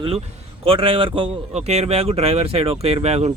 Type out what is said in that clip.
కో డ్రైవర్కి ఒక air bag, driver side ఒక ఎయిర్ బ్యాగ్.